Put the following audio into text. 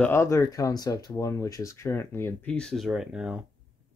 The other Concept 1, which is currently in pieces right now,